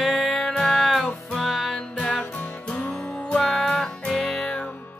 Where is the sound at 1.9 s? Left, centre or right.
Left.